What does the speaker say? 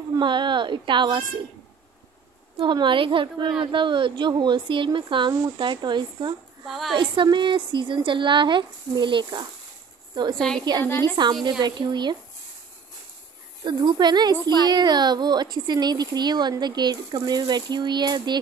हमारा इटावा से। तो हमारे घर पर मतलब जो होलसेल में काम होता है टॉयज़ का, तो इस समय सीज़न चल रहा है मेले का। तो इस समय देखिए अंजनी सामने बैठी हुई है, तो धूप है ना इसलिए वो अच्छे से नहीं दिख रही है। वो अंदर गेट कमरे में बैठी हुई है, देख।